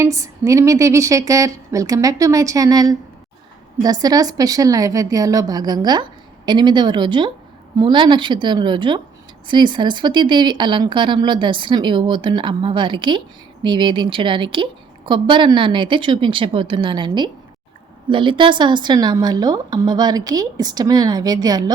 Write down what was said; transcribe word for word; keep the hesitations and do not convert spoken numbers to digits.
Friends, నేను మీ దేవి Shekhar. Welcome back to my channel. Dasara special నైవేద్యాల్లో భాగంగా ఎనిమిదవ రోజు మూలా నక్షత్రం రోజు శ్రీ సరస్వతీదేవి అలంకారంలో దర్శనం ఇవ్వబోతున్న అమ్మవారికి నివేదించడానికి కొబ్బరన్నాన్ని అయితే చూపించబోతున్నానండి. లలితా సహస్రనామాల్లో అమ్మవారికి ఇష్టమైన నైవేద్యాల్లో.